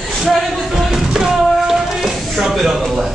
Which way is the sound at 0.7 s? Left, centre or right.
Centre.